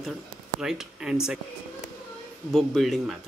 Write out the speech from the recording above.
Right, and second, book building method.